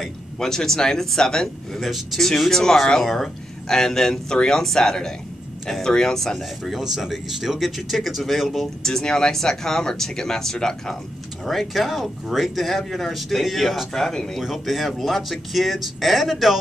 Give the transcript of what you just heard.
One show tonight at 7. And there's two shows tomorrow. And then 3 on Saturday. And 3 on Sunday. 3 on Sunday. You still get your tickets available. DisneyOnIce.com or Ticketmaster.com. All right, Kyle, great to have you in our studios. Thank you for having me. We hope to have lots of kids and adults.